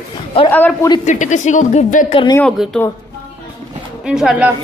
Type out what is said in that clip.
और अगर पूरी किट किसी को गिव बैक करनी होगी तो इंशाल्लाह।